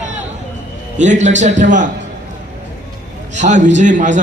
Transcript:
एक लक्षात ठेवा, हा विजय माझा.